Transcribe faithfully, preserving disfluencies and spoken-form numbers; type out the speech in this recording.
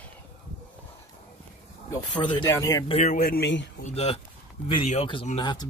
Go further down here. Bear with me with the video because I'm gonna have to.